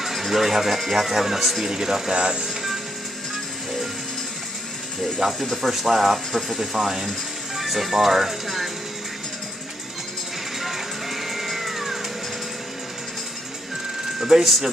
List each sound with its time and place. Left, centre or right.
0.0 s speech: centre
1.7 s speech: centre
5.2 s speech: centre
10.6 s music: centre
14.2 s speech: centre